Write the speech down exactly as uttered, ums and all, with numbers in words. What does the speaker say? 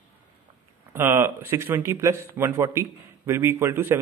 Uh, six twenty plus one forty will be equal to seven.